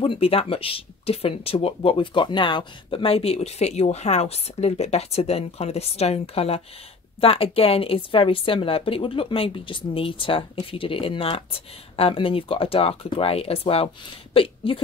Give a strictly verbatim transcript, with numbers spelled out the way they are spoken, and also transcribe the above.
Wouldn't be that much different to what, what we've got now, but maybe it would fit your house a little bit better than kind of the stone colour. That again is very similar, but it would look maybe just neater if you did it in that. Um, and then you've got a darker grey as well. But you could